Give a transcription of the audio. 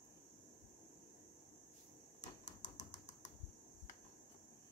(no speech)